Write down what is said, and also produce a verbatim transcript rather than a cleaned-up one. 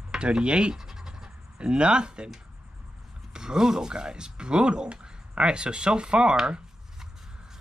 thirty-eight. Nothing. Brutal, guys. Brutal. All right, so, so far,